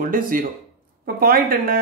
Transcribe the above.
0. இப்போ பாயிண்ட் என்ன?